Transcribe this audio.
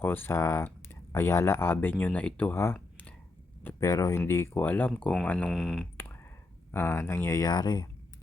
Ko sa Ayala Avenue na ito ha. Pero hindi ko alam kung anong nangyayari.